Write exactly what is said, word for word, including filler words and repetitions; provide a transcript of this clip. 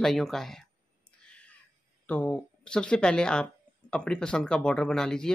सिलाइयों का है। तो सबसे पहले आप अपनी पसंद का बॉर्डर बना लीजिए।